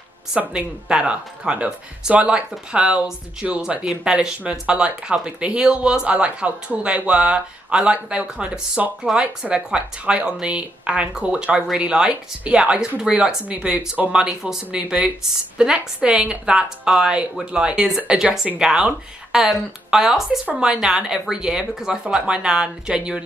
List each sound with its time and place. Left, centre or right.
0.5 s a woman's voice: centre